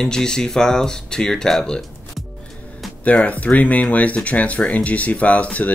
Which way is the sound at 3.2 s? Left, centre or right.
Left.